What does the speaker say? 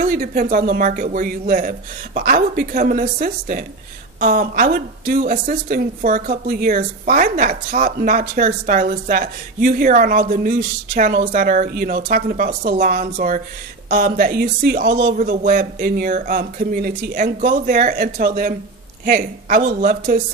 Really depends on the market where you live, but I would become an assistant. I would do assisting for a couple of years. Find that top-notch hairstylist that you hear on all the news channels that are, talking about salons or that you see all over the web in your community, and go there and tell them, hey, I would love to assist.